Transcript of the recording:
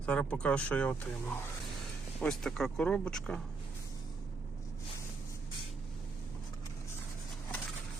Зараз покажу, що я отримав. Ось така коробочка.